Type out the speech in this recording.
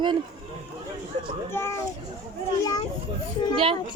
Sevelim. Gel. Gel.